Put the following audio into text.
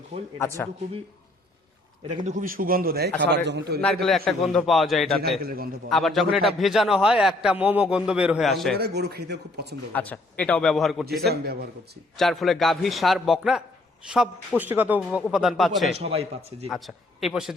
খোল, এটা কিন্তু খুবই সুগন্ধ দেয় খাবার যখন তৈরি নারকেলের একটা গন্ধ পাওয়া যায় এটাতে। নারকেলের গন্ধ পাওয়া যায়। আবার যখন এটা ভেজানো হয় একটা মোমো গন্ধ বের হয়ে আসে, গরু খেতে খুব পছন্দ করে। আচ্ছা, এটাও ব্যবহার করতেছেন, আমি ব্যবহার করছি, যার ফলে গাভী, ষাঁড়, বকনা সব পুষ্টিগত উপাদান পাচ্ছে, সবাই পাচ্ছে। জি। আচ্ছা, এই পাশে।